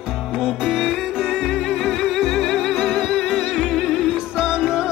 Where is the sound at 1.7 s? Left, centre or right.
Centre.